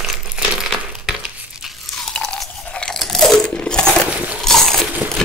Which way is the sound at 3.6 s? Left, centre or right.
Centre.